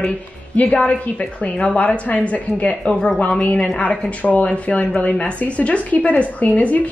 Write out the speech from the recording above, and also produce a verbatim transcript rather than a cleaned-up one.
You gotta keep it clean. A lot of times it can get overwhelming and out of control and feeling really messy. So just keep it as clean as you can.